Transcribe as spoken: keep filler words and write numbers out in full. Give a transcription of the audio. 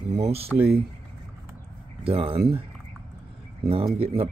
Mostly done. Now I'm getting up.